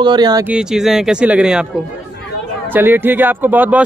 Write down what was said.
और यहाँ की चीज़ें कैसी लग रही हैं आपको? चलिए ठीक है, आपको बहुत बहुत।